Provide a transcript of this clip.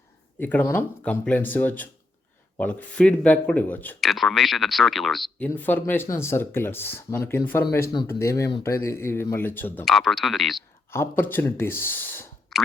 ఇక్కడ మనం కంప్లైంట్స్ ఇవ్వచ్చు, వాళ్ళకి ఫీడ్బ్యాక్ కూడా ఇవ్వచ్చు. Information and circulars. Information and circulars, మనకి ఇన్ఫర్మేషన్ ఉంటుంది, ఏమేమి ఉంటాయి ఇవి మళ్ళీ చూద్దాం. Opportunities. Opportunities.